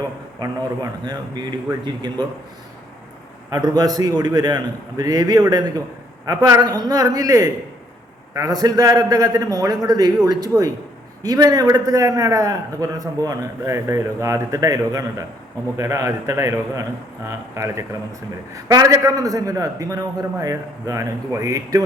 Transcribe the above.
1 അവർ ആണ്. ഇങ്ങനെ ബീഡി വലിച്ചിരിക്കുമ്പോൾ അടൂർഭാസി ഓടി വരികയാണ്. അപ്പോൾ രവി എവിടെ നിൽക്കും? അപ്പോൾ ഒന്നും അറിഞ്ഞില്ലേ, തഹസിൽദാർ അദ്ദേഹത്തിന് മോളും കൊണ്ട് രവി ഒളിച്ചു പോയി, ഇവൻ എവിടത്തുകാരനാടാ എന്ന് പറയുന്ന സംഭവമാണ് ഡയലോഗ്. ആദ്യത്തെ ഡയലോഗാണ് കേട്ടോ, മമ്മൂക്കയുടെ ആദ്യത്തെ ഡയലോഗാണ് ആ കാലചക്രം എന്ന സിനിമയിൽ. കാലചക്രം എന്ന സിനിമയിൽ അതിമനോഹരമായ ഗാനം, എനിക്ക് ഏറ്റവും